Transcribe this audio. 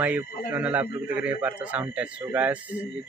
My YouTube channel. आप लोग देख रहे हैं Partha sound test. So guys, ये।